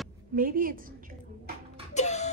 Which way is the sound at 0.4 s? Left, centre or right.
Right.